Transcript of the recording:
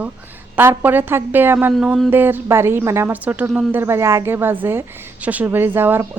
তারপরে থাকবে আমার নন্দের বাড়ি, মানে আমার ছোট নন্দের বাড়ি আগে বাজে শ্বশুরবাড়ি যাওয়ার।